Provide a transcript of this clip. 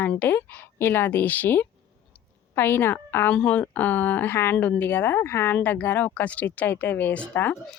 అంటే ఇలా తీసి పైన arm hole hand ఉంది కదా, హ్యాండ్ దగ్గర ఒక స్టిచ్ అయితే వేస్తా.